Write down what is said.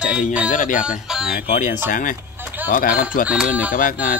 Chạy hình này rất là đẹp này. Đấy, có đèn sáng này, có cả con chuột này luôn để các bác.